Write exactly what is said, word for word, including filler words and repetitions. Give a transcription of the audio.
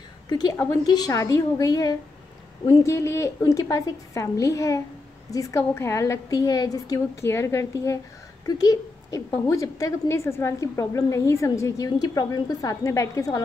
क्योंकि अब उनकी शादी हो गई है, उनके लिए उनके पास एक फैमिली है जिसका वो ख्याल रखती है, जिसकी वो केयर करती है। क्योंकि एक बहू जब तक अपने ससुराल की प्रॉब्लम नहीं समझेगी, उनकी प्रॉब्लम को साथ में बैठ के सॉल्व।